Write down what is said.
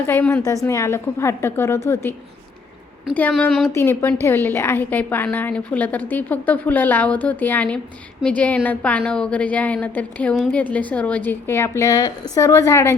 काही म्हणताच नाही आलं, खूप हट्ट करत होती. त्यामुळे मग तिने पण ठेवलेले आहे काही पानं आणि फुलं. तर ती फक्त फुलं लावत होती आणि मी जे आहे ना पानं वगैरे जे आहे ना तर ठेवून घेतले सर्व, जे काही आपल्या सर्व झाडांचे.